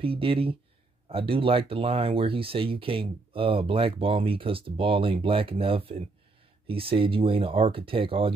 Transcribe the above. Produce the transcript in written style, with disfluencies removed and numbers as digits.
P. Diddy. I do like the line where he said you can't blackball me because the ball ain't black enough. And he said you ain't an architect, all.